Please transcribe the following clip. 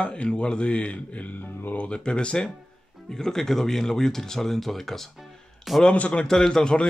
En lugar de lo de PVC. Y creo que quedó bien, lo voy a utilizar dentro de casa. Ahora vamos a conectar el transformador.